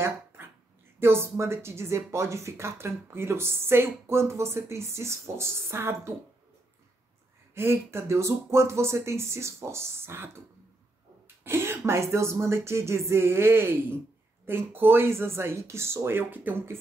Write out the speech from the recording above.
Deus manda te dizer, pode ficar tranquilo, eu sei o quanto você tem se esforçado. Eita Deus, o quanto você tem se esforçado. Mas Deus manda te dizer, ei, tem coisas aí que sou eu que tenho que